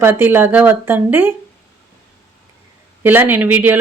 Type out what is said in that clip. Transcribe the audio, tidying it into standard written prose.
చపాతీలాగా వత్తండి. ఇలా నేను వీడియోలో.